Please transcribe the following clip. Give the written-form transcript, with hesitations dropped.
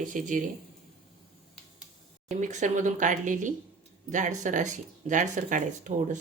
असे जिरे मिक्सरमधून काढलेली जाडसर, अशी जाडसर काढायचं थोडंसं.